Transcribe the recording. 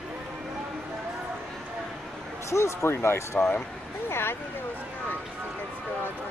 So it was a pretty nice time. Yeah, I think it was nice. I got to spend a lot of time.